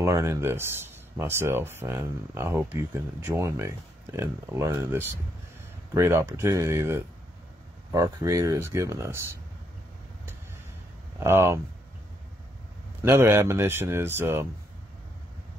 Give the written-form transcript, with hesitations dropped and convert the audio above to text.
Learning this myself, and I hope you can join me in learning this great opportunity that our Creator has given us. Another admonition is